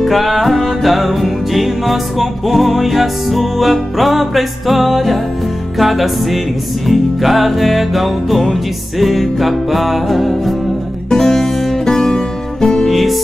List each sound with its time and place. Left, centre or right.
0.0 s music: centre
11.1 s music: centre
11.9 s music: centre
12.9 s music: centre